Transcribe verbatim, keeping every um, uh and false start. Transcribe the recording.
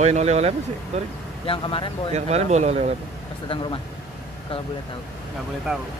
Bawain oleh-oleh apa sih, Thoriq? Yang kemarin bawain Yang kemarin bawa oleh-oleh apa? Pas datang ke rumah. Kalau boleh tahu. Nggak boleh tahu.